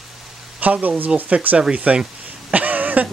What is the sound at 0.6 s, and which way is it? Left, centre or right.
Speech, right.